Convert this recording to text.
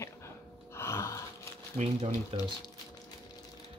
Ween, don't eat those.